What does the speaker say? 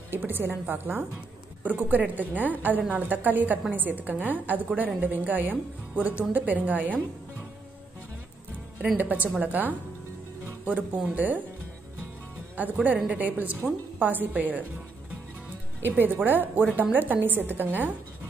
எப்படி செய்யலான்னு பார்க்கலாம். ஒரு குக்கர் எடுத்துக்கங்க. அதில் 4 தக்காளியை கட் பண்ணி சேர்த்துக்கோங்க. அது கூட 2 வெங்காயம், ஒரு துண்டு பெருங்காயம், 2 பச்சை மிளகாய், ஒரு பூண்டு, அது கூட 2 டேபிள் ஸ்பூன் பாசிப்பயிறு. இப்போ இது கூட ஒரு டம்ளர் தண்ணி சேர்த்துக்கோங்க.